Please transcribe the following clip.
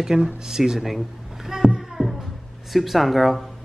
Chicken seasoning. Soup's on, girl.